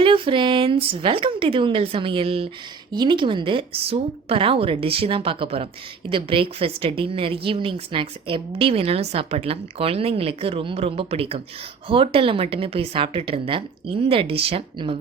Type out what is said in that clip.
Hello friends, welcome to இது உங்கள் சமையல். இன்றைக்கி வந்து சூப்பராக ஒரு டிஷ்ஷு தான் பார்க்க போகிறோம். இது breakfast, dinner, evening snacks எப்படி வேணாலும் சாப்பிடலாம். குழந்தைங்களுக்கு ரொம்ப ரொம்ப பிடிக்கும். ஹோட்டலில் மட்டுமே போய் சாப்பிட்டுட்டு இருந்த இந்த டிஷ்ஷை நம்ம